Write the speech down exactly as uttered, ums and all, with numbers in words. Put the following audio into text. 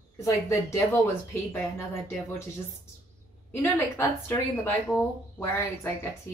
It's like the devil was paid by another devil to just, you know, like that story in the Bible where it's like.